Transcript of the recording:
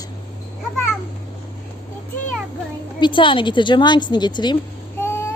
Tamam. Getir ya böyle. Bir tane getireceğim. Hangisini getireyim?